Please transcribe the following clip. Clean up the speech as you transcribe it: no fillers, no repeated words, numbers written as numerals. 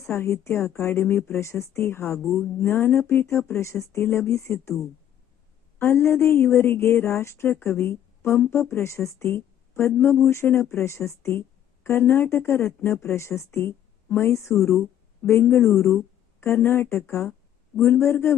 ಸಾಹಿತ್ಯ ಅಕಾಡೆಮಿ ಪ್ರಶಸ್ತಿ ಹಾಗೂ ಜ್ಞಾನಪೀಠ ಪ್ರಶಸ್ತಿ ಲಭಿಸಿತು. ಅಲ್ಲದೆ ಇವರಿಗೆ ರಾಷ್ಟ್ರಕವಿ ಪಂಪ ಪ್ರಶಸ್ತಿ, ಪದ್ಮಭೂಷಣ ಪ್ರಶಸ್ತಿ, ಕರ್ನಾಟಕ ರತ್ನ ಪ್ರಶಸ್ತಿ, ಮೈಸೂರು, ಬೆಂಗಳೂರು, ಕರ್ನಾಟಕ, ಗುಲ್ಬರ್ಗ.